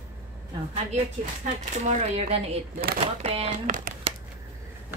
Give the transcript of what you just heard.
Oh, hug your chips. Hug. Tomorrow you're gonna eat. Do not open.